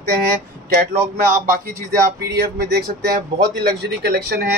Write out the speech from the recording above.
हैं। कैटलॉग में आप बाकी चीज़ें आप PDF में देख सकते हैं। बहुत ही लग्जरी कलेक्शन है।